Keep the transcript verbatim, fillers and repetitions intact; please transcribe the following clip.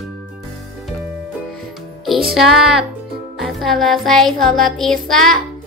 Isya, pas selesai sholat Isya.